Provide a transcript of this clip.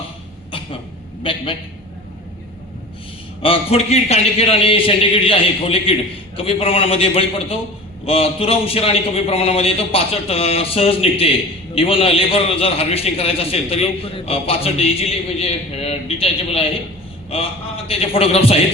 Back back. खोडकीड, कांडेकीड आणि शेंडेकीड जे आहे, खोलेकीड कमी प्रमाणामध्ये बळी पडतो. तुरा उशिरा आणि कमी प्रमाणामध्ये येतो. पाचट सहज निघते. इव्हन लेबर जर हार्वेस्टिंग करायचं असेल तरी पाचट इझिली म्हणजे डिटॅचेबल आहे. हा त्याचे फोटोग्राफ्स आहेत.